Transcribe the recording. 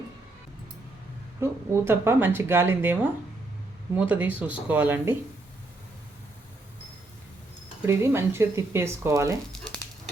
ఇప్పుడు ఊతప్ప మంచి గాలిందేమో మూత తీసి చూసుకోవాలండి. ఇప్పుడు ఇది మంచిగా తిప్పేసుకోవాలి.